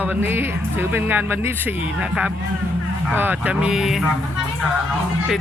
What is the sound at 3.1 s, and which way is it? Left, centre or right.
Speech, centre.